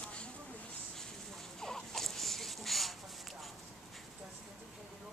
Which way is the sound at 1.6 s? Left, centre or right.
Centre.